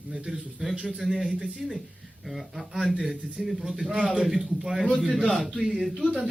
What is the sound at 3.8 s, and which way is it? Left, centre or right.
Speech, right.